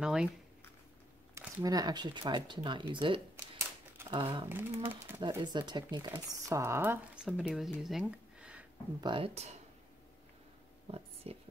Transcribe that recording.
So I'm gonna actually try to not use it. That is a technique I saw somebody was using, but let's see if